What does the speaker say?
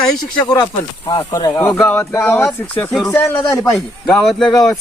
काही शिक्षा करू आपण. हा, करूया. हो, गावातल्या गावात शिक्षा करू. शिक्षा यांना झाली पाहिजे. गावातल्या गावात.